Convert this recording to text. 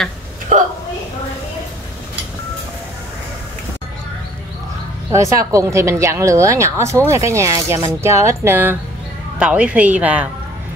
Rồi sau cùng thì mình vặn lửa nhỏ xuống nha cả nhà, và mình cho ít tỏi phi vào.